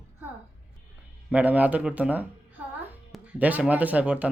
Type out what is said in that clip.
হ। ম্যাডাম আদর করতো না? হ। দেশে মাদ্রাসায় পড়তাম।